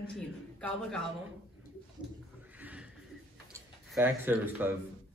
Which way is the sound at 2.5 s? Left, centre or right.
Centre.